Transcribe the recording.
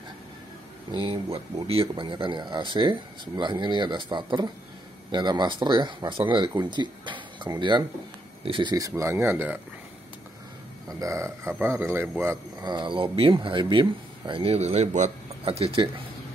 Ini buat bodi ya kebanyakan ya, AC. Sebelahnya ini ada starter, ini ada master ya, masternya ada kunci. Kemudian di sisi sebelahnya ada apa, relay buat low beam, high beam. Nah, ini relay buat ACC.